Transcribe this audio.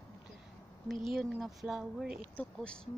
Milyon nga flower ito, Cosmo.